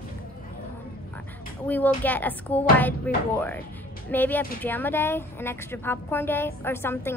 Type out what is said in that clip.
We will get a school-wide reward. Maybe a pajama day, an extra popcorn day, or something.